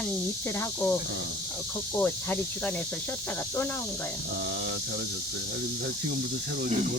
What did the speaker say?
한 이틀 하고 걷고 다리 주간에서 쉬었다가 또 나온 거예요. 아, 잘하셨어요. 아, 그럼 지금부터 새로 이제.